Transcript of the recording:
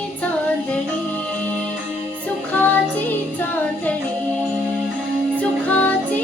चांदणी, सुखाची चांदणी, सुखाची.